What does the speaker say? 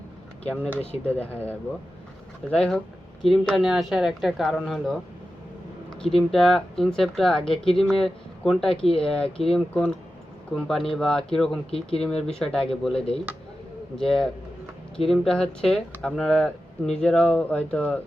কেমনে যে সিদ্ধ দেখা যাব। তো যাই হোক, ক্রিমটা নিয়ে আসার একটা কারণ হলো ক্রিমটা ইনসেপ্টা আগে ক্রিমের কোনটা কি, ক্রিম কোন কোম্পানি বা কীরকম কী ক্রিমের বিষয়টা আগে বলে দেই। যে ক্রিমটা হচ্ছে আপনারা নিজেরাও হয়তো।